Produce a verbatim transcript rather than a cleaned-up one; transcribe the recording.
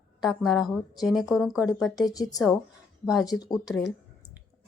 टाकणार आहोत, जेणेकरून कढीपत्त्याची चव भाजीत उतरेल.